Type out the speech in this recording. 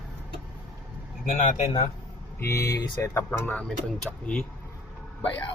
Tignan natin ha. I-set up lang namin itong jack ni Bayaw.